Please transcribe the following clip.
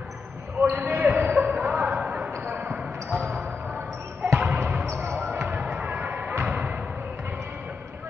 Oh, you did it!